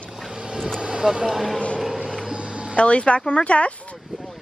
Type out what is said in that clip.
Ellie's back from her test.